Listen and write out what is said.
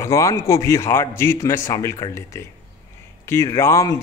भगवान को भी हार जीत में शामिल कर लेते कि राम।